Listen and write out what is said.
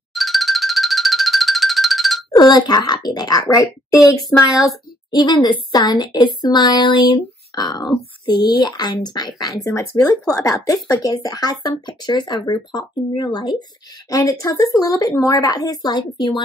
Look how happy they are, right? Big smiles. Even the sun is smiling. Oh, the end, my friends. And what's really cool about this book is it has some pictures of RuPaul in real life, and it tells us a little bit more about his life if you want.